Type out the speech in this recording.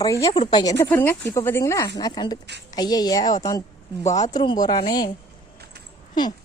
நிறைய கொடுப்பாங்க. இந்த பாருங்க, இப்போ பார்த்தீங்களா நான் கண்டு ஐயய்யா ஒருத்தன் பாத்ரூம் போகிறானே.